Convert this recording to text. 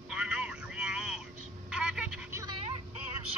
I know you want olives. Patrick, you there? Oh, I'm